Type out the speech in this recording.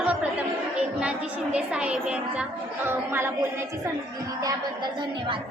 सर्वप्रथम एकनाथजी शिंदे साहेब यांचा मला बोलण्याची संधी दिली त्याबद्दल धन्यवाद.